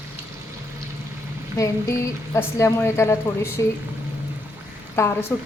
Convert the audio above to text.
भेंडी असल्यामुळे त्याला थोडीशी तार सुटते.